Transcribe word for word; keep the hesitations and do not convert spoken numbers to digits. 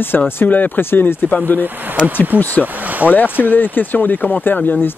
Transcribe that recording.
Si vous l'avez apprécié, n'hésitez pas à me donner un petit pouce en l'air. Si vous avez des questions ou des commentaires, eh bien n'hésitez